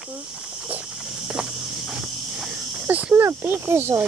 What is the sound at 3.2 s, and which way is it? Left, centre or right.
Speech, right.